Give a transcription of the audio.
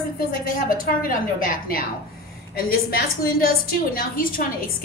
Feels like they have a target on their back now. And this masculine does too. And now he's trying to escape.